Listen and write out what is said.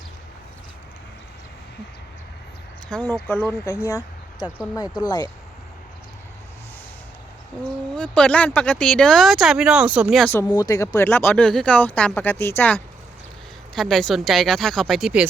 ฮังนกกะหล่นกะเหี่ยจากต้นไม้ต้นไหล โอ้ย เปิดร้านปกติเด้อจ้าพี่น้อง ส้มเนื้อส้มหมูเตยก็เปิดรับออเดอร์คือเก่าตามปกติจ้า ท่านใดสนใจก็ทักเข้าไปที่เพจ